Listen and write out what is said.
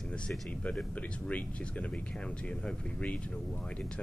In the city, but its reach is going to be county and hopefully regional wide in terms.